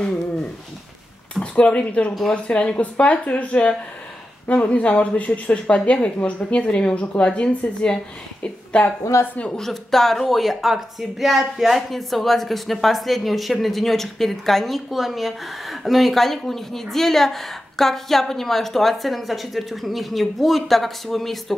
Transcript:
В скором времени тоже буду ложить Веронику спать уже. Ну, не знаю, может быть, еще часочек побегать, может быть, нет, время уже около 11. Итак, у нас уже 2 октября, пятница. У Владика сегодня последний учебный денечек перед каникулами. Ну, и каникулы у них неделя. Как я понимаю, что оценок за четверть у них не будет, так как всего месяц.